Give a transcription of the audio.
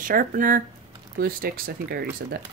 Sharpener, glue sticks, I think I already said that.